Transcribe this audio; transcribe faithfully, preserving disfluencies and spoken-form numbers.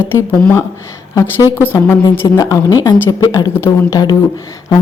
ప్రతి బొమ్మ అక్షయ్కు సంబంధించిందా అవని అని చెప్పి అడుగుతూ ఉంటాడు.